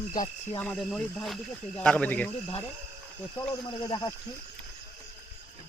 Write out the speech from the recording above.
যাচ্ছি আমাদের নদীর ধারের দিকে, সেই তাকাবে দিকে। নদীর ধারে। তো চলো তোমাদেরকে দেখাচ্ছি।